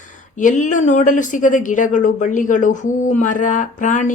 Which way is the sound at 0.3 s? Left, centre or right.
Left.